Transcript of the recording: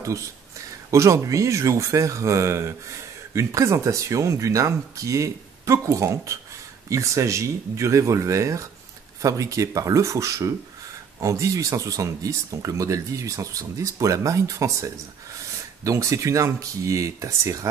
Tous. Aujourd'hui, je vais vous faire une présentation d'une arme qui est peu courante. Il s'agit du revolver fabriqué par Lefaucheux en 1870, donc le modèle 1870 pour la marine française. Donc c'est une arme qui est assez rare.